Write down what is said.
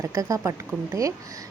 బరకగా పట్టుకుంటే.